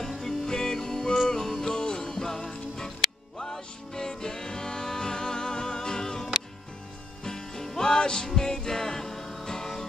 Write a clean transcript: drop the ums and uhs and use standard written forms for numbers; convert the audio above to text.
The great world go by. Wash me down, wash me down.